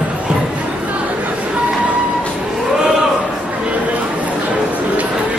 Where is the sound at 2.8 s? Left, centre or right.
Centre.